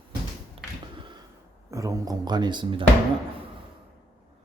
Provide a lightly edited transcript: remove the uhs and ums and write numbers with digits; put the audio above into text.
이런 공간이 있습니다.